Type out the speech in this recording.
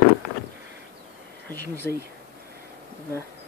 As you can see, the